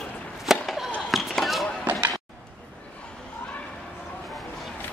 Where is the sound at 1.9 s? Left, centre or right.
Right.